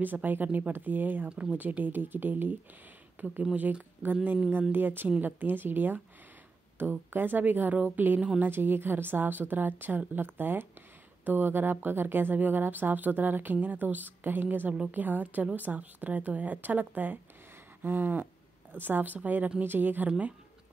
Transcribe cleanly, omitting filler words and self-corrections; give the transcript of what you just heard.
भी सफाई करनी पड़ती है यहाँ पर मुझे डेली की डेली, क्योंकि मुझे गंदी गंदी अच्छी नहीं लगती हैं सीढ़ियाँ। तो कैसा भी घर हो क्लीन होना चाहिए, घर साफ़ सुथरा अच्छा लगता है। तो अगर आपका घर कैसा भी, अगर आप साफ़ सुथरा रखेंगे ना तो उस कहेंगे सब लोग कि हाँ चलो साफ़ सुथरा है तो है, अच्छा लगता है। साफ़ सफाई रखनी चाहिए घर में।